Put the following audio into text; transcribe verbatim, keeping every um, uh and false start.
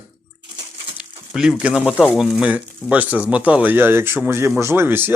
Плівки намотав, вон ми, бачите, змотали. Я, якщо є можливість, я.